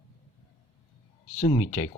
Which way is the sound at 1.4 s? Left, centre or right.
Centre.